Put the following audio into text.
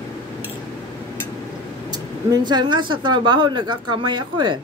Minsan nga sa trabaho, nagkakamay ako eh.